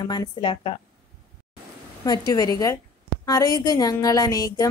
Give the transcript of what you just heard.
മനസ്സിലാക്കാം. മറ്റു വരികൾ: അറിയുക ഞങ്ങളനേകം.